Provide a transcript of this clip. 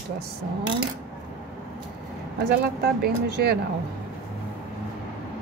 Situação. Mas ela tá bem no geral.